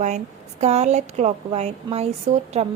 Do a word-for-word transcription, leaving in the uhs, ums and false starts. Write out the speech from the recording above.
Vine, scarlet clock vine, Mysore.